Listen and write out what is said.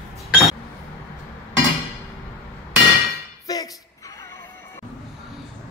Fixed!